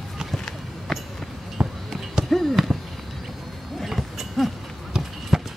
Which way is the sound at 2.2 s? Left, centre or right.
Centre.